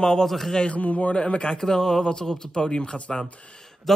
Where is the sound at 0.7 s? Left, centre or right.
Left.